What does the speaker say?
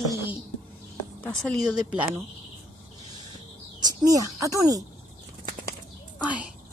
Te ha salido de plano. Mira, Atuni. Ay.